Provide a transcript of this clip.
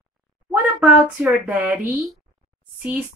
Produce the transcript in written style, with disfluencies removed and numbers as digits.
What about your daddy?